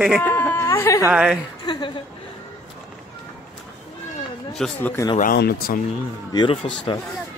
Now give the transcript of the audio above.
Hi. Just looking around at some beautiful stuff.